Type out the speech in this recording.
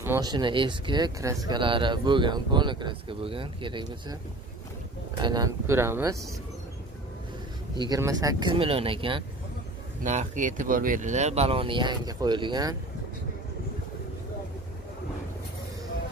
Mashina eski, kraskalari bo'lgan, polni kraska bo'lgan. Kerak bo'lsa aylanib ko'ramiz. 28 million ekan. Narxiga e'tibor beringlar, baloni yangi qo'yilgan.